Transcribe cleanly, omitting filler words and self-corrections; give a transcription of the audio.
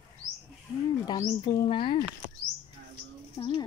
Daming bunga.